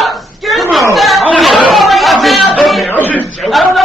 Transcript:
Excuse me, sir. I don't know where your mouth is. I'm just joking. I don't know.